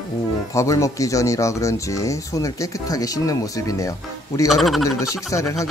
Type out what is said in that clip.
오, 밥을 먹기 전이라 그런지 손을 깨끗하게 씻는 모습이네요. 우리 여러분들도 식사를 하기